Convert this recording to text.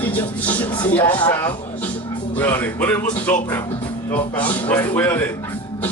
Dog Pound. Where are they? What's the Dog Pound? Dog Pound. Where are they?